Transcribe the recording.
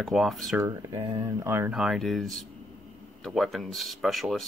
Officer, and Ironhide is the weapons specialist.